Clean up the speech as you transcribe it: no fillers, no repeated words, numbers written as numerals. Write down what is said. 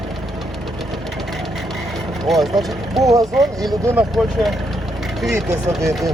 О, значить, був газон, і людина хоче квіти садити.